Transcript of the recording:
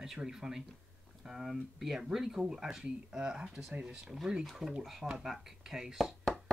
It's really funny. But yeah, really cool, actually, I have to say this, a really cool hardback case.